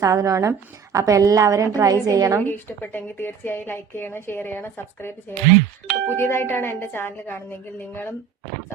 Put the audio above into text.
സാധനമാണ്. അപ്പോൾ എല്ലാവരും ട്രൈ ചെയ്യണം. വീഡിയോ ഇഷ്ടപ്പെട്ടെങ്കിൽ തീർച്ചയായും ലൈക്ക് ചെയ്യണം, ഷെയർ ചെയ്യണം, സബ്സ്ക്രൈബ് ചെയ്യണം. പുതിയതായിട്ടാണ് എന്റെ ചാനൽ കാണുന്നതെങ്കിൽ നിങ്ങളും.